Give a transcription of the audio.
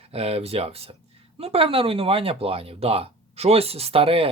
взявся. Ну, певне руйнування планів, да. Щось старе.